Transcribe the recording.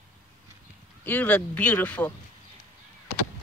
You look beautiful.